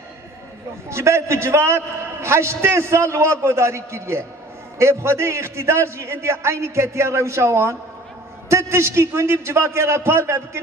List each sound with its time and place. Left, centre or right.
0.8 s a man's voice: right